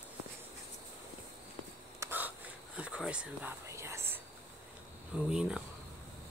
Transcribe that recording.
Of course, Zimbabwe, yes. We know.